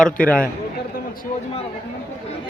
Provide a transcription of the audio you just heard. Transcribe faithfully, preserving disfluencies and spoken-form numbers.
Maruti Raya.